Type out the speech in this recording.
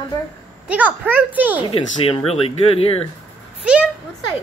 They got protein. You can see them really good here. See them? What's that?